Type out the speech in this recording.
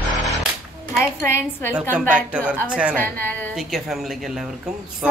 Hi friends, welcome back to our channel. TK ഫാമിലിക്ക് എല്ലാവർക്കും.